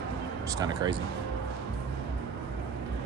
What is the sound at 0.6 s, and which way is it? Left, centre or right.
Speech, centre.